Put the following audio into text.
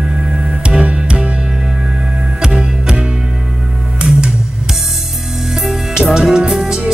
Dari kecil.